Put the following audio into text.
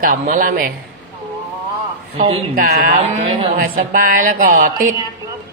ก๋ำมาละแม่ อ๋อ เข้ากรรม ขอให้สบายแล้วก็ติด